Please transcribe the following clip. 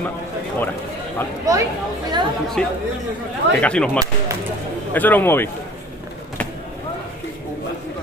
Hora, ¿vale? ¿Voy? Cuidado. Sí, que casi nos mata. Eso era un móvil.